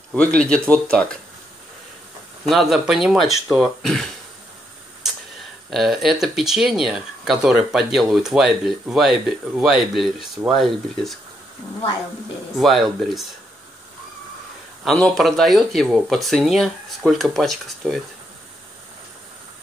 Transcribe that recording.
Выглядит вот так. Надо понимать, что это печенье, которое подделывают Wildberries, оно продает его по цене, сколько пачка стоит?